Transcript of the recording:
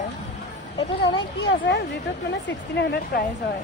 এইটোত এনে কি আছে যিটোত মানে 1600 প্ৰাইচ হয়?